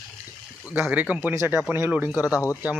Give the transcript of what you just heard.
घागरे कंपनीसाठी आपण हे लोडिंग करत आहोत. त्यामुळे.